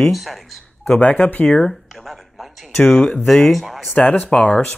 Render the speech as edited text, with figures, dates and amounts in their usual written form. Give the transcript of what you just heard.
Settings. Go back up here 11, 19 to the status bar.